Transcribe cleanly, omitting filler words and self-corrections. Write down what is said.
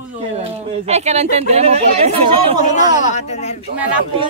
Es que no entendemos. Me la pongo.